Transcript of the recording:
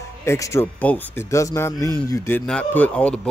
Extra bolts. It does not mean you did not put all the bolts.